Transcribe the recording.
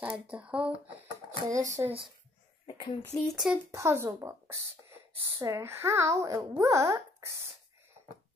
Inside the hole. So this is the completed puzzle box. So how it works.